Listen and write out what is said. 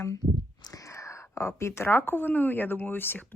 Під раковиною. Я думаю, у всіх.